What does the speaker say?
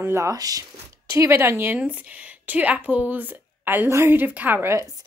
Lush, 2 red onions, 2 apples, a load of carrots.